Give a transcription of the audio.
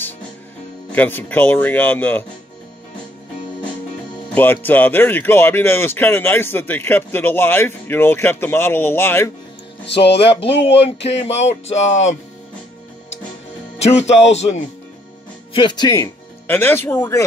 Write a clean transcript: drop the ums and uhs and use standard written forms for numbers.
Got some coloring on the... But there you go. I mean, it was kind of nice that they kept it alive, you know, kept the model alive. So that blue one came out 2015. And that's where we're going to